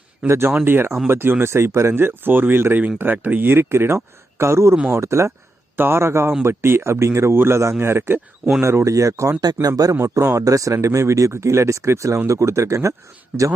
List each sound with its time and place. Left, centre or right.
0.3 s speech: right
8.8 s speech: right
9.9 s speech: right
13.3 s speech: right